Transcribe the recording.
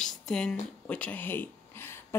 Thin, which I hate. But